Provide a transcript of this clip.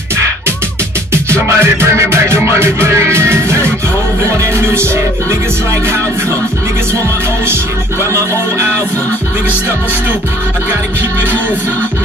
Somebody bring me back some money, please. Hov on that new shit. Niggas like how come? Niggas want my old shit. Buy my old album. Niggas stuck on stupid. I gotta keep it moving.